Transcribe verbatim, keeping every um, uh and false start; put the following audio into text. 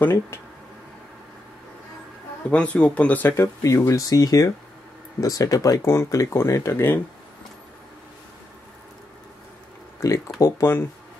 Open it. Once you open the setup, you will see here the setup icon. Click on it again, click open.